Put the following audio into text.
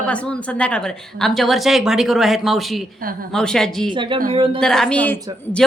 पासून संध्याकाळपर्यंत आमच्या वरच्या एक भाडीकरू आहेत मावशी, मावशी आजी. सगळं मिळूनच तर आम्ही आमचं.